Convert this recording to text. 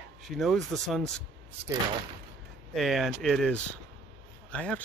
She knows the sun scale, and it is, I have to